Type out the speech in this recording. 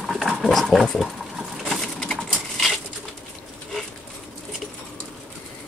That was awful.